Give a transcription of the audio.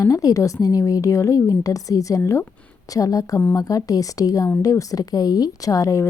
ఈరోజు నేను ఈ వీడియోలో ఈ వింటర్ సీజన్లో చాలా కమ్మగా టేస్టీగా ఉండే ఉసిరికాయ చారు.